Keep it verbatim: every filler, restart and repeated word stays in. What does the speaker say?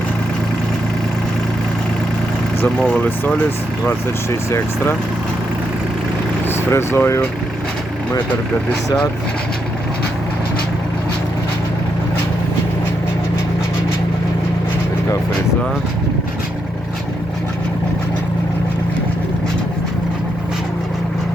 Замовили Соліс двадцять шість екстра з фрезою метр п'ятдесят. Така фреза.